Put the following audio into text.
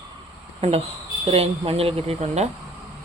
കണ്ടോ, ഇത്രയും മഞ്ഞൾ കിട്ടിയിട്ടുണ്ട്.